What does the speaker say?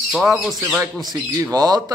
Só você vai conseguir. Volta.